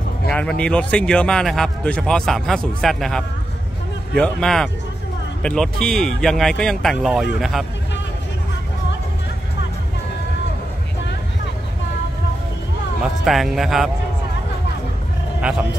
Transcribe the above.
งานวันนี้รถซิ่งเยอะมากนะครับ โดยเฉพาะ 350Z นะครับ เยอะมาก เป็นรถที่ยังไงก็ยังแต่งหล่ออยู่นะครับ Mustang นะครับ R33